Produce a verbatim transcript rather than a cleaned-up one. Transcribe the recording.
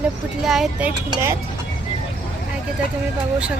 फुटले आहेत ते ठेवले आहेत. काय की तर तुम्ही बघू शकता.